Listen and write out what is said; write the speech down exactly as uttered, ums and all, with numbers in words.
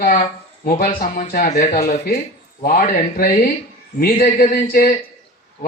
Mobile సంబంధించిన డేటాలోకి వాడు enter అయ్యి మీ దగ్గర నుంచే.